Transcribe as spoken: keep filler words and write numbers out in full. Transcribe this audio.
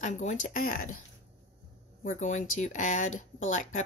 I'm going to add. We're going to add black pepper.